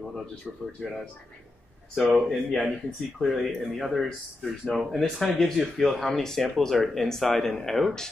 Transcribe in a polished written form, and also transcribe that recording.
What I'll just refer to it as. So, and you can see clearly in the others, there's no, and this kind of gives you a feel of how many samples are inside and out.